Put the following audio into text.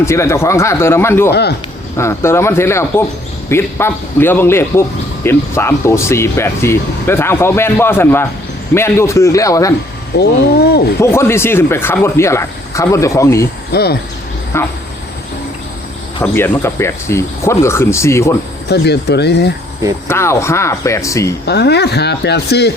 เสร็จแล้วเจ้าของค่าเติมน้ำมันอยู่ เออ เติมน้ำมันเสร็จแล้วปุ๊บ ปิดปั๊บ เหลียวเบิ่งเลขปุ๊บ เห็นสามตัว 484 แล้วถามเขาแม่นบ่ ซั่นว่า แม่นอยู่ ถืกแล้วว่าซั่น โอ้ ผู้คนที่สี่ขึ้นไปขับรถหนีอะไร ขับรถเจ้าของหนี เออ เอ้า ทะเบียนมันก็ 84 คนก็ขึ้นสี่คน ทะเบียนตัวไหนเนี่ย 9584 ป๊าด 584